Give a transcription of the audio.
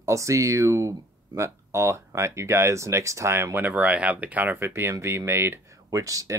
I'll see you guys next time whenever I have the counterfeit PMV made, which